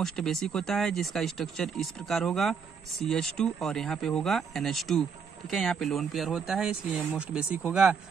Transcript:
Most basic होता है, जिसका स्ट्रक्चर इस प्रकार होगा CH2 और यहाँ पे होगा NH2। ठीक है, यहाँ पे लोन पेयर होता है इसलिए मोस्ट बेसिक होगा।